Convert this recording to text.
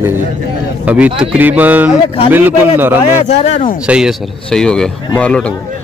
अभी तकरीबन बिल्कुल नरम है। सही है सर, सही हो गया, मार लो टंग।